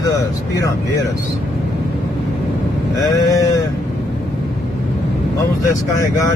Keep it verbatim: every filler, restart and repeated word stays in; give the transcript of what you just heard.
Das Pirambeiras. É, vamos descarregar.